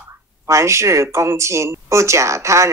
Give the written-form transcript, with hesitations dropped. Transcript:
凡事公亲，不假他人。